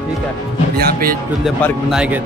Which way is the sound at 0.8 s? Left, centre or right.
Right.